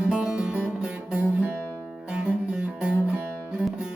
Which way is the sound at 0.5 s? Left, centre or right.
Right.